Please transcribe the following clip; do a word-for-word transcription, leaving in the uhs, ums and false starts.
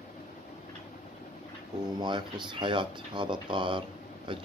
وما يخص حياة هذا الطائر.